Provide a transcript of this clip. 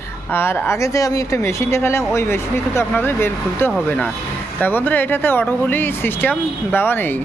আর আগে যে আমি একটা মেশিন দেখালাম, ওই মেশিনে কিন্তু আপনাদের বেল খুলতে হবে না। তা বন্ধুরা, এটাতে অটোগুলি সিস্টেম দেওয়া নেই।